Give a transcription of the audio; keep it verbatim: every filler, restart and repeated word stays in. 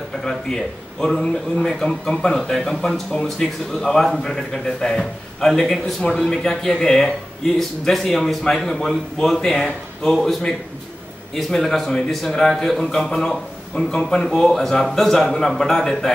टकराती है और उनमें उनमें कम, कंपन होता है। कंपन को मस्तिष्क आवाज़ में प्रकट कर देता है। और लेकिन इस मॉडल में क्या किया गया है, ये इस जैसे ही हम इस माइक में बोल बोलते हैं तो इसमें इसमें लगा संवेदी संग्राहक उन कंपनों उन कंपन को हजार दस हजार गुना बढ़ा देता है।